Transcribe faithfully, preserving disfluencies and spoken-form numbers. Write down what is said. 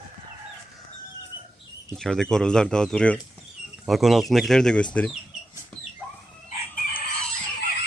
İçerideki horozlar daha duruyor. Balkon altındakileri de göstereyim.